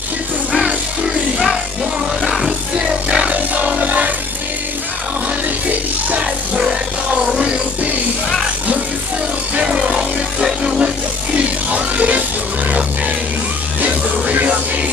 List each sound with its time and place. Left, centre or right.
2.2 s music: centre
2.9 s music: centre
3.3 s music: right
5.7 s music: right
9.6 s a sound: centre
11.3 s music: right
13.7 s music: right